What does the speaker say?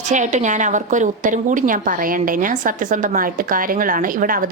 തീർച്ചയായിട്ടും ഞാൻ അവർക്കൊരു ഉത്തരം കൂടി ഞാൻ പറയണ്ടേ? ഞാൻ സത്യസന്ധമായിട്ട് കാര്യങ്ങളാണ് ഇവിടെ.